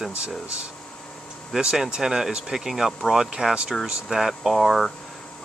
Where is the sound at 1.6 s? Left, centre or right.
Centre.